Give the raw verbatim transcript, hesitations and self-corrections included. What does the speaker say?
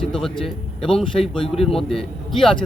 হচ্ছে এবং সেই বইগুলির মধ্যে কি আছে।